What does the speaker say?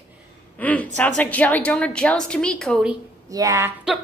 Sounds like jelly donut jealous to me, Cody. Yeah.